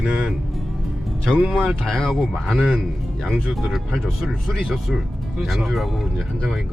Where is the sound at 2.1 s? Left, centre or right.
Centre.